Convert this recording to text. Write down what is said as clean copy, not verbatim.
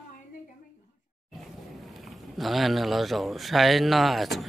Nó là rồi sai nó.